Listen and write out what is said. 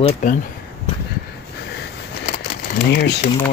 Slipping. And here's some more.